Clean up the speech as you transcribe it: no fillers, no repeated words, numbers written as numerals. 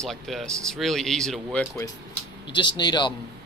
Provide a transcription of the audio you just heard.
Like this. It's really easy to work with. You just need